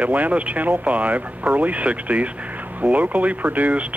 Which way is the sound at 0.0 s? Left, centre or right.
Right.